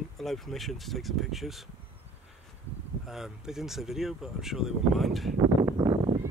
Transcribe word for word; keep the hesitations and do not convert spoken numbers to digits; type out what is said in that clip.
Allowed permission to take some pictures. Um, they didn't say video, but I'm sure they won't mind.